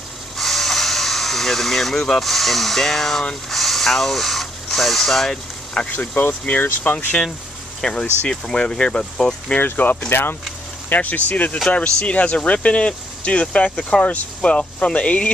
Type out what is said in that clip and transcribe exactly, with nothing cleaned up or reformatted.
You can hear the mirror move up and down, out, side to side. Actually, both mirrors function. Can't really see it from way over here, but both mirrors go up and down. You can actually see that the driver's seat has a rip in it due to the fact the car's, well, from the eighties.